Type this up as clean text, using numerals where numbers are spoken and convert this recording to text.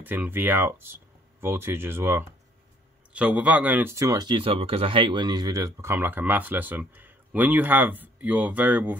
In Vout voltage as well. So without going into too much detail, because I hate when these videos become like a maths lesson, when you have your variable